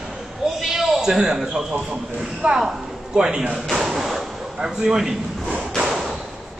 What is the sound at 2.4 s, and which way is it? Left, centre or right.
Speech, right.